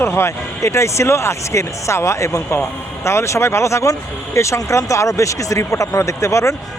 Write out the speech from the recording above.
হয়, এটাই ছিল আজকের চাওয়া এবং পাওয়া। তাহলে সবাই ভালো থাকুন। এই সংক্রান্ত আরও বেশ কিছু রিপোর্ট আপনারা দেখতে পারবেন।